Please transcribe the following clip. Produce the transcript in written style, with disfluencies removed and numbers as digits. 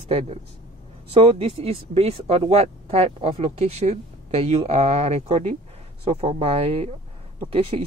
Standards. So this is based on what type of location that you are recording. So for my location.